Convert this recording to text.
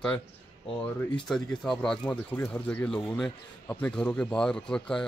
है। और इस तरीके से आप राजमा देखोगे हर जगह लोगों ने अपने घरों के बाहर रख रखा है।